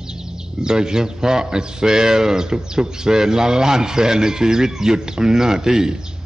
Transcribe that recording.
โดยเฉพาะเซลล์ทุกๆเซลล์ล้านล้านเซลล์ในชีวิตหยุดทำหน้าที่